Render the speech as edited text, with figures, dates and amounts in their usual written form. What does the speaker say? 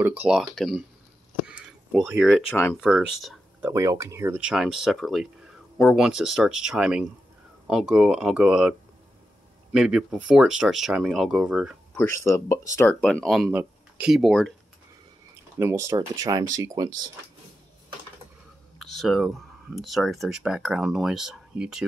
To clock and we'll hear it chime first. That way y'all can hear the chimes separately. Or once it starts chiming, I'll go maybe before it starts chiming, I'll go over, push the start button on the keyboard, and then we'll start the chime sequence. So, sorry if there's background noise, YouTube.